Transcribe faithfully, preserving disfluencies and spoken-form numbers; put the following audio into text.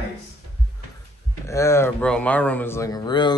Yeah, bro, my room is looking real.